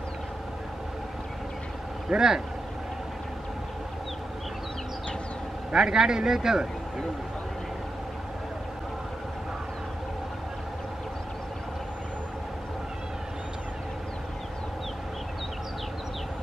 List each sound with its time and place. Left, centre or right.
2.0 s speech: right
5.8 s speech: right